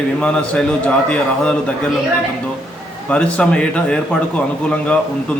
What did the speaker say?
విమానాశ్రయాలు, జాతీయ రహదారులు దగ్గరలో ఉండటంతో పరిశ్రమ ఏర్పాటుకు అనుకూలంగా ఉంటుంది.